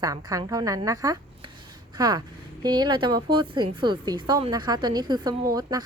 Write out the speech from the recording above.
3 ครั้งเท่านั้นนะคะ ค่ะ ทีนี้เราจะมาพูดถึงสูตรสีส้มนะคะ ตัวนี้คือ Smooth นะ